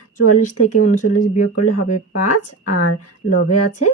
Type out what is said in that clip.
44 থেকে 39 বিয়োগ করলে হবে 5, আর লবে আছে।